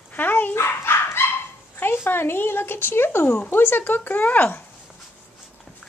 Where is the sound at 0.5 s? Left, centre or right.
Left.